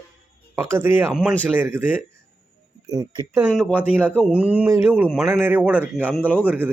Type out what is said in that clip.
பக்கத்துலேயே அம்மன் சிலை இருக்குது. கிட்ட நின்று பார்த்தீங்கன்னாக்கா உண்மையிலேயே உங்களுக்கு மன நிறைவோடு இருக்குங்க. அந்த அளவுக்கு இருக்குது.